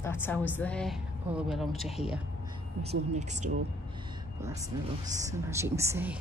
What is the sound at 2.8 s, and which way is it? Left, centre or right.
Speech, centre.